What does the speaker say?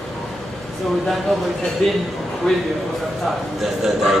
So the Dinopolis have been with you for some time. The